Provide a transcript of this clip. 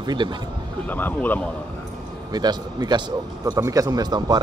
Filmejä? Kyllä mä muutama olen nähnyt. Mikä sun mielestä on paras?